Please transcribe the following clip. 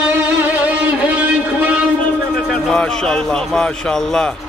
Maşallah, maşallah.